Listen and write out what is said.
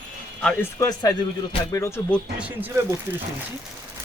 আর square সাইজের ভিতরে থাকবে। এটা হচ্ছে 32 ইঞ্চি বাই 32 ইঞ্চি।